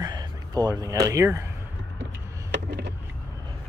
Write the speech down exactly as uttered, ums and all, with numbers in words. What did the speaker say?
Pull everything out of here.